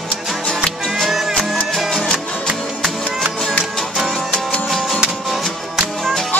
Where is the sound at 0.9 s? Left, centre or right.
Centre.